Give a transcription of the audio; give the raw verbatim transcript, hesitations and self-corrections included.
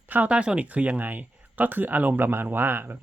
ท่าอัลตราโซนิกคือยังไง ก็คืออารมณ์ประมาณว่าแบบ